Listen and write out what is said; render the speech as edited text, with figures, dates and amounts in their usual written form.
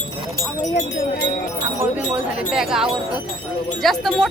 आंघोळ बिंघोळ झाले, बॅग आवरतो. जास्त मोठं.